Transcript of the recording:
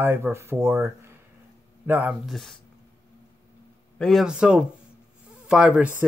Or 4. No, I'm just... Maybe episode 5 or 6.